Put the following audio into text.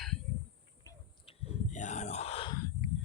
Yan o.